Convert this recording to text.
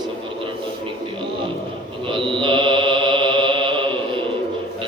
সফর করার তৌফিক দিও আল্লাহ। আল্লাহ।